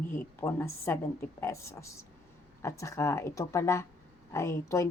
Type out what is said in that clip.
Hipon na 70 pesos. At saka ito pala ay 20.